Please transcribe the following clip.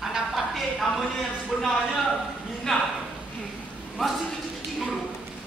Anak patik namanya yang sebenarnya Minah. Masa kecil-kecil dulu,